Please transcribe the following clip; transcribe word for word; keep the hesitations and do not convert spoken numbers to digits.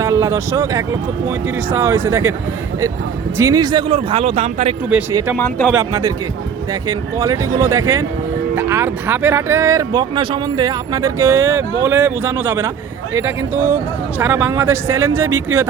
আল্লাহ দর্শক, এক লক্ষ পঁয়ত্রিশ চাওয়া হয়েছে। দেখেন এ, জিনিস যেগুলোর ভালো দাম তার একটু বেশি, এটা মানতে হবে আপনাদেরকে। দেখেন কোয়ালিটিগুলো দেখেন। আর ধাপের হাটের বকনা সম্বন্ধে আপনাদেরকে বলে বোঝানো যাবে না, এটা কিন্তু সারা বাংলাদেশ চ্যালেঞ্জে বিক্রি হয়ে।